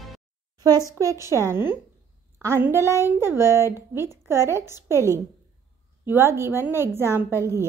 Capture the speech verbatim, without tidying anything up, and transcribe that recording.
First question, underline the word with correct spelling. You are given an example here.